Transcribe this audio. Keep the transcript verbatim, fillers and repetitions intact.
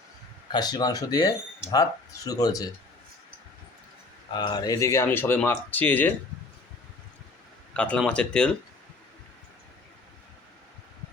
খাসির মাংস দিয়ে ভাত শুরু করেছে। আর এদিকে আমি সবে মাখছি এই যে কাতলা মাছের তেল।